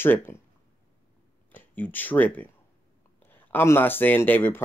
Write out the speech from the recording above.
Tripping. You tripping. I'm not saying David